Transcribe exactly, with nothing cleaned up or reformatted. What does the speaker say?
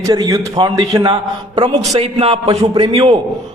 Nature youth ફાઉન્ડેશનના પ્રમુખ સહિતના પશુ પ્રેમીઓ.